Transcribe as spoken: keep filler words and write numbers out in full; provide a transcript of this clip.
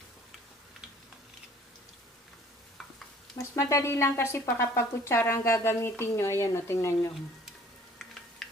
Mas madali lang kasi pa kapag kutsara ang gagamitin nyo. Ayan o, tingnan nyo.